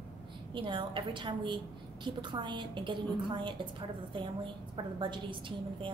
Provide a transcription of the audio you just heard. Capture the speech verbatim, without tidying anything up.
You know, every time we keep a client and get a new Mm-hmm. client, it's part of the family, it's part of the Budgetease team and family.